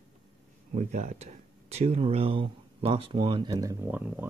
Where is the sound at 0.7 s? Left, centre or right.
Right.